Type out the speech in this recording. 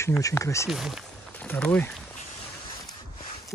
Очень-очень красиво. Второй.